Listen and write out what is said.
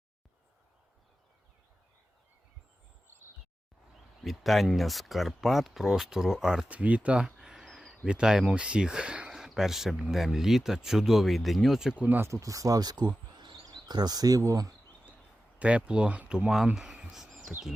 Вітання з Карпат, простору Артвіта. Вітаємо всіх першим днем літа. Чудовий деньочок у нас тут у Славську. Красиво, тепло, туман. Такий.